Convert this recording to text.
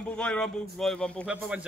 Royal Rumble, Royal Rumble, whoever wins.